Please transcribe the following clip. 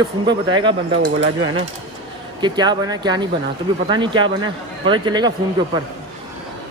Phone पर बताएगा बंदा वो बोला जो है ना कि क्या बना क्या नहीं बना, तो भी पता नहीं क्या बना, पता चलेगा फ़ोन के ऊपर।